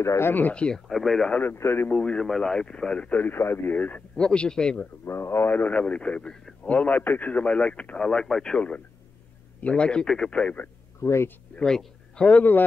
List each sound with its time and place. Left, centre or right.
0.0 s a man's voice: left
0.3 s speech: left
0.6 s speech: centre
0.8 s speech: centre
1.6 s a man's voice: left
1.9 s speech: centre
3.3 s speech: left
4.2 s speech: centre
5.0 s speech: left
5.8 s a man's voice: left
8.5 s a man's voice: left
11.0 s speech: left
11.5 s speech: centre
12.3 s a man's voice: left